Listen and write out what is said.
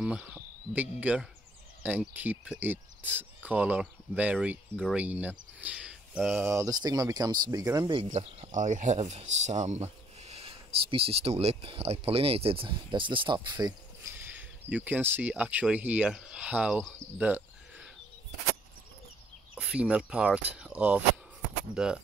Bigger and keep its color very green. The stigma becomes bigger and bigger. I have some species tulip I pollinated, that's the Stapfii. You can see actually here how the female part of the